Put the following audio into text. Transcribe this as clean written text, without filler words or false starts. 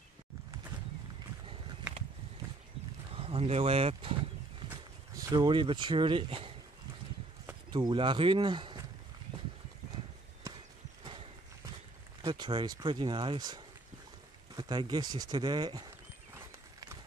On the way up, slowly but surely, to La Rhune. The trail is pretty nice, but I guess yesterday